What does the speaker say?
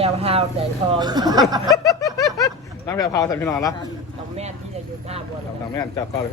วพราวแสงทอง น้องแพรวพราวใส่พี่น้องละ ของแม่ที่จะอยู่ท่าบัว น้องแม่นเจ้าก็